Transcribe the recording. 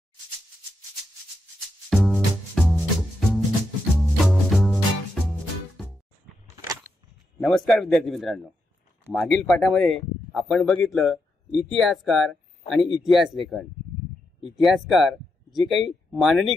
नमस्कार विद्यार्थी मित्रांनो, मागील पाठामध्ये आपण बघितलं इतिहासकार आणि इतिहास लेखन. इतिहासकार जे काही मांडणी.